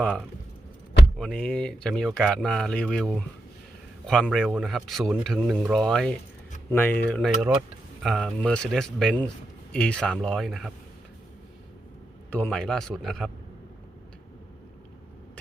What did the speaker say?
วันนี้จะมีโอกาสมารีวิว ความเร็วนะครับ0ถึง100 ในรถMercedes-Benz E 300นะครับ ตัวใหม่ล่าสุดนะครับ